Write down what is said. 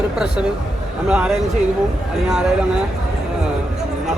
ഒരു പ്രഷർ നമ്മൾ ആരായാലും ചെയ്തു പോകും, അല്ലെങ്കിൽ ആരായാലും അങ്ങനെ.